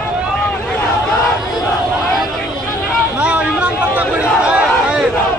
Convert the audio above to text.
ना इमरान प्रतापगढ़ी।